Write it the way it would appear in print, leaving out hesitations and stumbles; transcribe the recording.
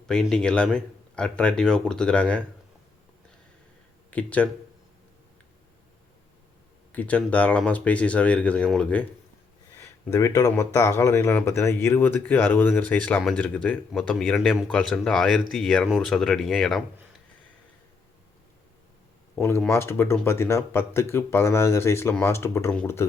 Painting எல்லாமே அட்ராக்டிவாக கொடுத்துக்கிறாங்க. கிச்சன் தாராளமாக ஸ்பேசியஸாகவே இருக்குதுங்க உங்களுக்கு. இந்த வீட்டோட மொத்த அகல நீளம் பார்த்தீங்கன்னா 20க்கு 60ங்கிற சைஸில் அமைஞ்சிருக்குது. மொத்தம் 2.75 சென்ட், 1200 சதுர அடிங்க இடம். உங்களுக்கு மாஸ்டர் பெட்ரூம் பார்த்தீங்கன்னா 10க்கு 16ங்கிற சைஸில் மாஸ்டர் பெட்ரூம் கொடுத்து.